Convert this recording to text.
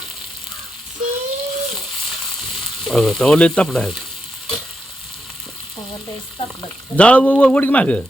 अगं तवा लय तापला आहे. लयच तापलं. जाळ वड माग.